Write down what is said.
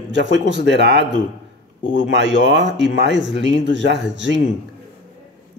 Já foi considerado o maior e mais lindo jardim.